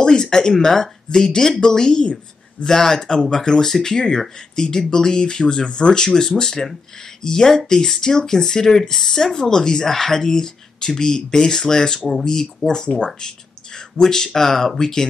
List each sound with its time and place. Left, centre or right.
0.0 s speech: left
12.8 s speech: left
13.7 s speech: centre